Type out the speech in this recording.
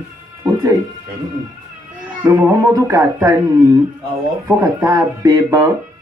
O tɛ yen. Mais Muhamadu k'a ta nin fo ka taa bɛɛ ban.